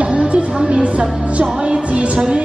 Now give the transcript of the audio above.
有朝慘變實在自取。